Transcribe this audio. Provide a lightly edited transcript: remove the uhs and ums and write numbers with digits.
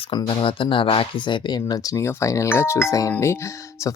తర్వాత నా రాఖీస్ అయితే ఎన్ని వచ్చినాయో ఫైనల్గా చూసేయండి. సో.